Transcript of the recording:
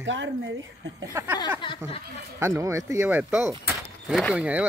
Carne, dijo. Ah, no, este lleva de todo. Ve que doña Eva.